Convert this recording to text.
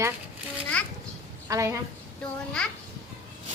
นะ โดนัท อะไรฮะ โดนัท